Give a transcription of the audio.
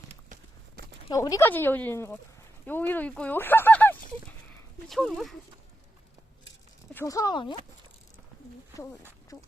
야, 어디까지 이어지는 거야? 여기도 있고, 여기. 미쳤네. 저 사람 아니야? 저.